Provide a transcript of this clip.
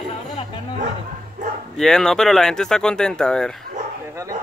Bien, no, pero la gente está contenta, a ver.